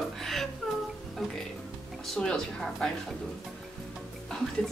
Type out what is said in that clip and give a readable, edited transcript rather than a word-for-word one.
Oké, sorry als je haar pijn gaat doen. Oh, dit